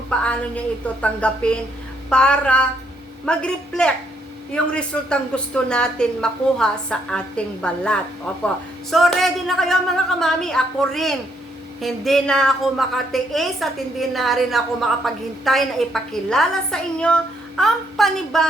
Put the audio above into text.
Paano nyo ito tanggapin para mag-reflect yung resultang gusto natin makuha sa ating balat. Opo. So, ready na kayo, mga kamami? Ako rin. Hindi na ako makatiis at hindi na rin ako makapaghintay na ipakilala sa inyo ang panibago.